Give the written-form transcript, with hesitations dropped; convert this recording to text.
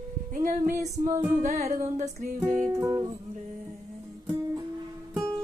En el mismo lugar donde escribí tu nombre.